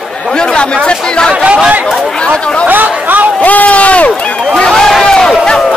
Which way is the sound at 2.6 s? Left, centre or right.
Right.